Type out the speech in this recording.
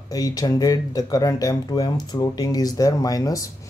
800, the current M2M floating is there minus.